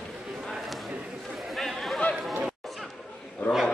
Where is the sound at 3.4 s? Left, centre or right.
Left.